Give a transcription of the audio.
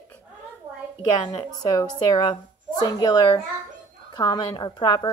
Again, so Sarah, singular, common or proper.